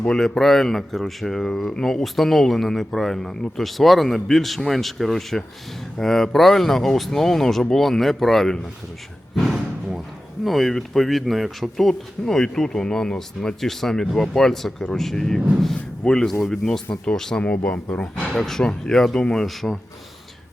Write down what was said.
Более правильно, короче, ну, установлено неправильно. Ну, то есть сварено більш-менш, короче, правильно, а установлено вже було неправильно. Короче. Вот. Ну і відповідно, якщо тут, ну і тут воно у нас на ті ж самі два пальця, короче, і вилізло відносно того ж самого бамперу. Так що я думаю, що.